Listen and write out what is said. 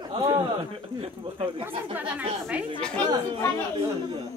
कसरी बजाउन आएको?